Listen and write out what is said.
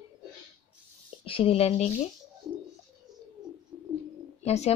सीधी line देंगे। यहाँ से।